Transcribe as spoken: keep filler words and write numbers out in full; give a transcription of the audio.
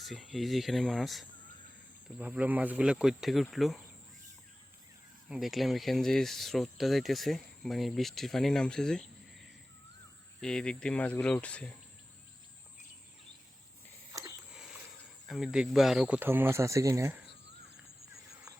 এই যে এখানে মাছ, তো ভাবলাম মাছগুলো কই থেকে উঠলো। দেখলাম এখানে যে স্রোতটা যাইতেছে, মানে বৃষ্টির পানি নামছে যে, এই দিক দিয়ে মাছগুলো উঠছে। আমি দেখবো আরো কোথাও মাছ আছে কিনা।